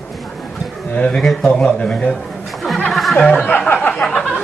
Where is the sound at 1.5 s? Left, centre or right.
Centre.